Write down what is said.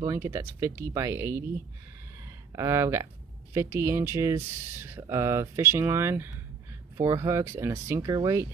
Blanket that's 50 by 80. We got 50 inches of fishing line, 4 hooks, and a sinker weight.